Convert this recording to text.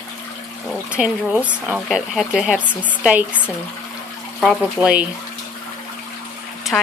Little tendrils. I'll have to have some stakes and probably tie.